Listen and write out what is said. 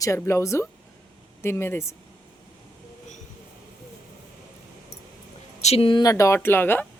ఇచ్చారు బ్లౌజు. దీని మీద వేసి చిన్న డాట్ లాగా.